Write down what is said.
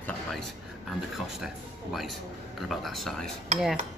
Flat white and the Costa white are about that size. Yeah.